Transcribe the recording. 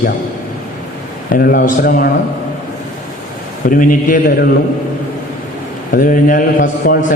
അതിനുള്ള അവസരമാണ്. ഒരു മിനിറ്റേ തരുള്ളൂ. അത് കഴിഞ്ഞാൽ ഫസ്റ്റ് കോൾ.